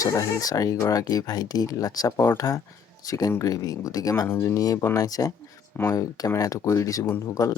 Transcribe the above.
পিছত আহিল চাৰিগৰাকী ভাইটি, লাচ্ছা পৰঠা, চিকেন গ্ৰেভি। গতিকে মানুহজনীয়ে বনাইছে, মই কেমেৰাটো কৰি দিছোঁ বন্ধুসকল।